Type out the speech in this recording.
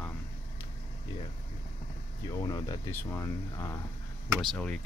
Yeah, you all know that this one was only.